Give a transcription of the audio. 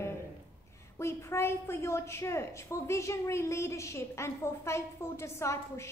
We pray for your church, for visionary leadership and for faithful discipleship.